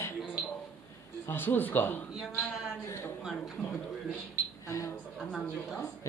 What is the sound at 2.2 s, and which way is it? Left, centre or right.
Speech, centre.